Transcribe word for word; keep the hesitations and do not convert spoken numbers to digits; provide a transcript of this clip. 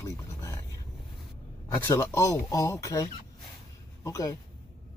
Sleep in the back. I tell her, oh, oh, okay. Okay.